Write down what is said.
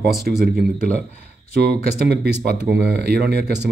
Positives இருக்குது இந்த இதில். So customer base பார்த்துக்கோங்க. Year on year customer.